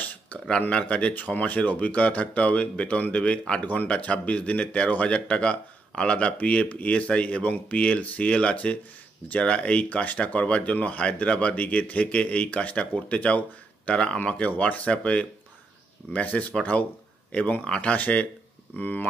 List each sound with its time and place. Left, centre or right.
0.0 s a sound: left
0.5 s speech: left
1.1 s speech: left